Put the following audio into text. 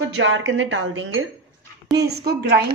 Jar के अंदर डाल देंगे। इसको ग्राइंड।